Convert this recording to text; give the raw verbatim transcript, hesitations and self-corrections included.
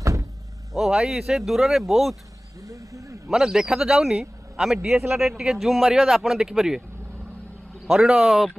ଓ ଭାଇ, ସେ ଦୂରରେ ବହୁତ ମାନେ ଦେଖା ତ ଯାଉନି। ଆମେ ଡିଏସ୍ଏଲ୍ଆର୍ ଟିକେ ଜୁମ୍ ମାରିବା, ଆପଣ ଦେଖିପାରିବେ ହରିଣ।